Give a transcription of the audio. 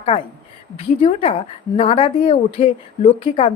তাকাই। ভিডিওটা নাড়া দিয়ে ওঠে লক্ষ্মীকান্ত।